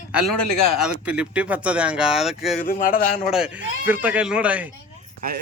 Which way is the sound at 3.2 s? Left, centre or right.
Centre.